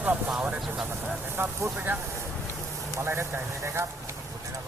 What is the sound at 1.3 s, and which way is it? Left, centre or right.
Speech, right.